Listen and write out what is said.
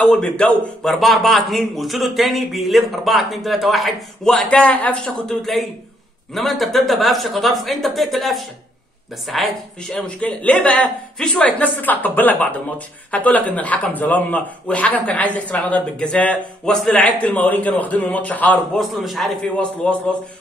الأول بيبداوا ب 4-4-2 والشوط الثاني بيقلبها 4-2-3-1، وقتها قفشه كنت بتلاقيه. إنما انت بتبدا بقفشه كطرف، انت بتقتل قفشه. بس عادي، مفيش اي مشكلة. ليه بقى؟ في شوية ناس تطلع تطبل لك بعد الماتش، هتقول لك ان الحكم ظلمنا، والحكم كان عايز يحسب علينا ضربه جزاء، واصل لعيبة المقاولين كانوا واخدين الماتش حرب، وصل مش عارف إيه، وصل وصل وصل.